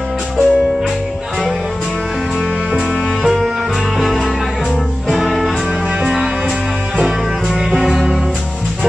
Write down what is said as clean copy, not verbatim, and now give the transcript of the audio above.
(no speech)